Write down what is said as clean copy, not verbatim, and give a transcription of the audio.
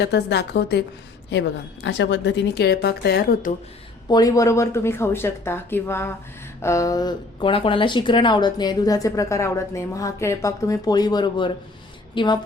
त्यातच दाखवते. हे बघा, अशा पद्धतीने केळपाक तयार होतो. पोळीबरोबर तुम्ही खाऊ शकता किंवा कोणाकोणाला शिकरण आवडत नाही, दुधाचे प्रकार आवडत नाही, मग हा केळपाक तुम्ही पोळीबरोबर किंवा.